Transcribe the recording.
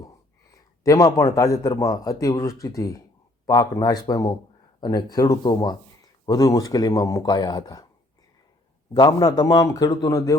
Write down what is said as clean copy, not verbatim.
તેમાં પણ તાજેતરમાં અતિવૃષ્ટિથી પાક નાશ પામ્યો અને ખેડૂતોમાં વધુ મુશ્કેલીમાં મુકાયા હતા. ગામના તમામ ખેડૂતોને દેવું.